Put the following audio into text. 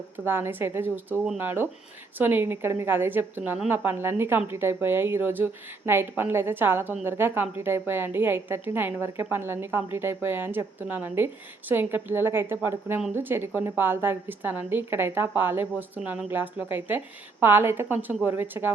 దొరుకుతుందా అనేసి అయితే చూస్తూ ఉన్నాడు. సో నేను ఇక్కడ మీకు అదే చెప్తున్నాను, నా పనులన్నీ కంప్లీట్ అయిపోయాయి. ఈరోజు నైట్ పనులు అయితే చాలా తొందరగా కంప్లీట్ అయిపోయాయండి. 8:30 9 వరకే పనులన్నీ కంప్లీట్ అయిపోయాయని చెప్తున్నానండి. సో ఇంకా పిల్లలకైతే పడుకునే ముందు చెరి కొన్ని పాలు తాగిపిస్తానండి. ఇక్కడైతే ఆ పాలే పోస్తున్నాను గ్లాస్లోకి అయితే. పాలైతే కొంచెం గోరువెచ్చగా.